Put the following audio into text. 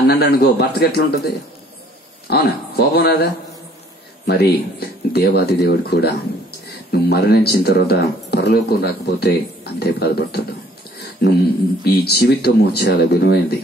అన్నాడు అనుకో, భర్తకి ఎట్లుంటది? అవునా? కోపం రాదా? మరి దేవాది దేవుడు కూడా నువ్వు మరణించిన తర్వాత పరలోకం రాకపోతే అంతే బాధపడతాడు. నువ్వు ఈ జీవితము చాలా విలువైంది.